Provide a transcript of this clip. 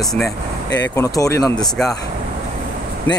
ですね、この通りなんですが、ね。